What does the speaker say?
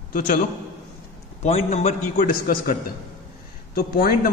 तो चलो point number E को डिस्कस करते हैं। तो पॉइंट